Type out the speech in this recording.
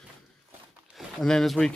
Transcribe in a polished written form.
And then as we